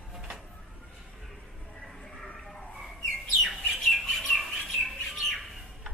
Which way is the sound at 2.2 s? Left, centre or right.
Centre.